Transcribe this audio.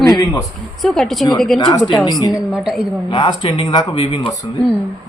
Weaving వస్తుంది. So కట్టు చెంగు దగ్గర నుంచి బుట్ట వస్తుంది అనమాట. ఇదిగోండి. లాస్ట్ ఎండింగ్ దాకా వీవింగ్ వస్తుంది.